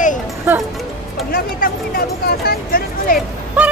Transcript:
Pag nakita mo kinabukasan, ganun ulit.